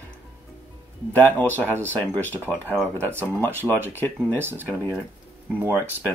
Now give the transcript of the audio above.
That also has the same booster pod. However, that's a much larger kit than this. It's going to be more expensive.